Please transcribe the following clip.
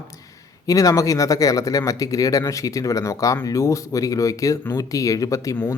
ഇനി നമുക്ക് ഇന്നത്തെ കേരളത്തിലെ മറ്റ് ഗ്രേഡ് ഇനം ഷീറ്റിന്റെ വില നോക്കാം. ലൂസ് ഒരു കിലോയ്ക്ക് 173.